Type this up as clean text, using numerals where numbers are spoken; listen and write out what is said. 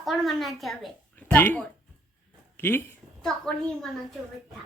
তখন বানাতে হবে। কি? তখন। কি? তখনই বানাতে হবে।